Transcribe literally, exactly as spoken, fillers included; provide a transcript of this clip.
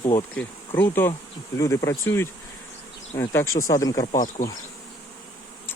Лодки. Круто, люди працюють, Е, так що садимо Карпатку.